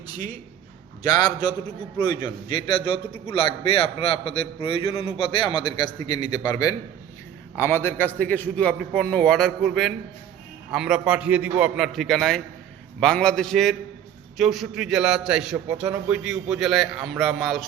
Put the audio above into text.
দিচ্ছি, যার যতটুকু প্রয়োজন, যেটা যতটুকু লাগবে আপনারা আপনাদের প্রয়োজন অনুপাতে আমাদের কাছ থেকে নিতে পারবেন। আমাদের কাছ থেকে শুধু আপনি পণ্য অর্ডার করবেন, আমরা পাঠিয়ে দিব আপনার ঠিকানায়। বাংলাদেশের 64 জেলা 495টি উপজেলায় আমরা মাল।